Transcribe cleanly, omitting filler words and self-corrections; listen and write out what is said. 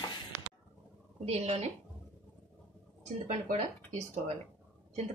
దీనిలోనే చింతపండు కూడా తీసుకోవాలి.